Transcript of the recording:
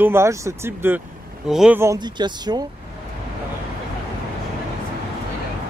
Dommage ce type de revendication.